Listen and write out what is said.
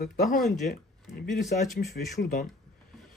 Daha önce birisi açmış ve şuradan.